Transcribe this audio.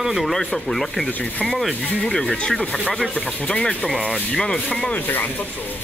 원에 올라와 있어갖고 연락했는데 지금 3만 원이 무슨 소리예요? 그게 7도 다 까져 있고 다 고장나 있더만. 2만 원, 3만 원 제가 안 샀죠.